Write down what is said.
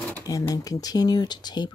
And then continue to tape.